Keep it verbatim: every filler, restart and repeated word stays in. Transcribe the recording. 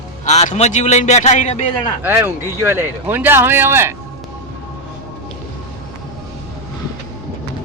હાથમાં જીવ લઈને બેઠા હી રે બે જણા. એ ઊંઘી ગયો લે રહ્યો. હુંજા હોય હવે.